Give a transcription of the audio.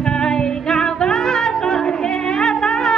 गाउँघरको।